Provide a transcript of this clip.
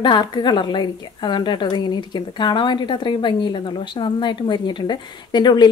Dark കളറിലായിരിക്കുക. അതുകൊണ്ടാട്ടോ ഇതിങ്ങനെ ഇരിക്കുന്നത്. കാണാൻ വേണ്ടിയിട്ട് അത്രയും ഭംഗിയില്ലെന്നുള്ളൂ, പക്ഷെ നന്നായിട്ട് മൊരിഞ്ഞിട്ടുണ്ട്. ഇതിന്റെ ഉള്ളിൽ.